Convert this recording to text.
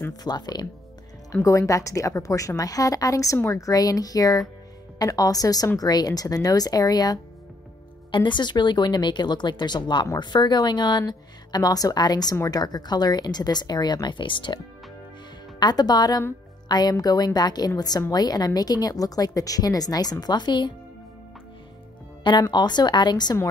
And fluffy. I'm going back to the upper portion of my head, adding some more gray in here, and also some gray into the nose area. And this is really going to make it look like there's a lot more fur going on. I'm also adding some more darker color into this area of my face too. At the bottom, I am going back in with some white and I'm making it look like the chin is nice and fluffy. And I'm also adding some more